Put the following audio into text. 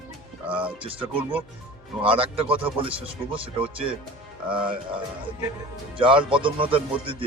চেষ্টা করব। এবং আর একটা কথা বলে শেষ করব, সেটা হচ্ছে যার বদান্যতার মধ্যে দিয়ে।